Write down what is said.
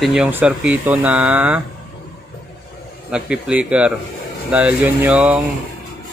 Yung circuito na nagpi-flicker dahil yun yung